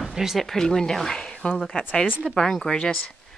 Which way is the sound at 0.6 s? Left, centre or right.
Centre.